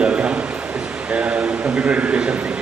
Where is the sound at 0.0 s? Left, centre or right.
Right.